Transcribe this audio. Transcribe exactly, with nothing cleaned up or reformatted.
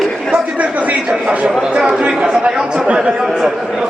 Chodźcie też do zdjęcia, proszę. Cała trójka, zadająca, opowiadająca.